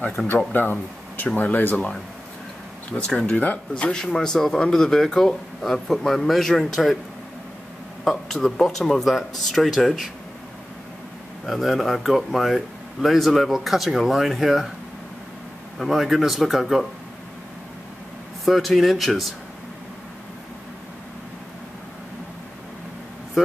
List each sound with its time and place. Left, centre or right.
0.5 s speech: left
3.1 s speech: centre
8.0 s speech: centre
11.4 s speech: centre
15.8 s speech: centre
18.4 s speech: centre
23.4 s speech: centre